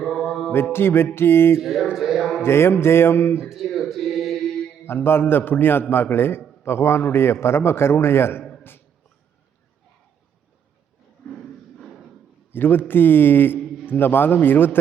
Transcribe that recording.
வெற்றி வெற்றி, ஜெயம் ஜெயம். அன்பார்ந்த புண்ணியாத்மாக்களே, பகவானுடைய பரம கருணையால் இந்த மாதம்.